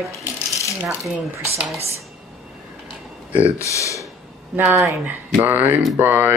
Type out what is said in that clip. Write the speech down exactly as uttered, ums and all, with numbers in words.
Not being precise. It's nine. Nine by.